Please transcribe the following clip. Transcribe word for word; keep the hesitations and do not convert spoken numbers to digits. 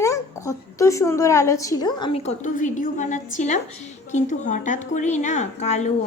কত সুন্দর আলো ছিল, আমি কত ভিডিও বানাচ্ছিলাম, কিন্তু হঠাৎ করেই না কালো।